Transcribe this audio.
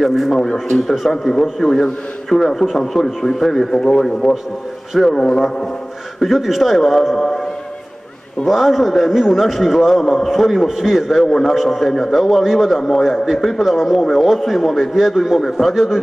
Mi imamo još interesantnih gostiju, jer čujem, slušam curicu i prelijepo govori o Bosni. Sve ono onako. Međutim, šta je važno? Važno je da mi u našim glavama stvorimo svijest da je ovo naša zemlja, da je ova livada moja, da je pripadala mome ocu i mome djedu i mome pradjedu.